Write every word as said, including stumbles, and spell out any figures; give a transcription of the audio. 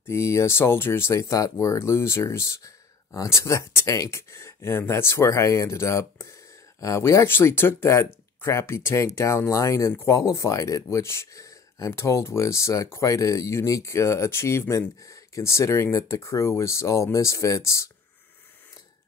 the uh, soldiers they thought were losers onto that tank, and that's where I ended up. Uh, we actually took that crappy tank down line and qualified it, which I'm told was uh, quite a unique uh, achievement considering that the crew was all misfits.